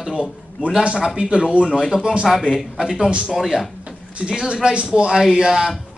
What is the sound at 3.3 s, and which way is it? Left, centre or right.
Speech, centre.